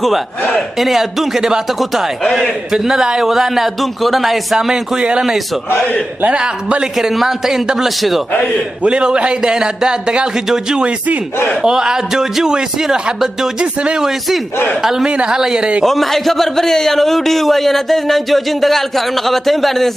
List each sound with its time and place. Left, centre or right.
0.6 s a man's voice: centre
6.3 s a man's voice: right
7.0 s a man's voice: centre
8.8 s a man's voice: right
11.6 s a man's voice: centre
13.9 s a man's voice: centre
15.0 s a man's voice: right
15.3 s a man's voice: centre
15.8 s a man's voice: centre